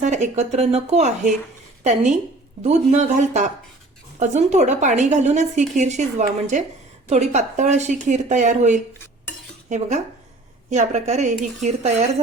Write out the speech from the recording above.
एकत्र नको आहे त्यांनी दूध न घालता अजून थोडं पाणी घालूनच ही खीर शिजवा, म्हणजे थोडी पातळ अशी खीर तयार होईल. हे बघा, या प्रकारे ही खीर तयार झाली.